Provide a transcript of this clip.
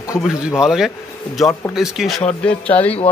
খুবই যদি ভালো লাগে ঝটপট স্ক্রিনশট দিয়ে চাইলেই।